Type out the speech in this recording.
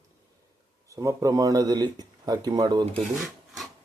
ಸಮ ಪ್ರಮಾಣದಲ್ಲಿ ಹಾಕಿ ಮಾಡುವಂಥದ್ದು.